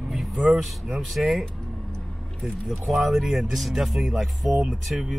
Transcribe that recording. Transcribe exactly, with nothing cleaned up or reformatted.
Reverse, you know what I'm saying? The, the quality, and this is definitely like fall material.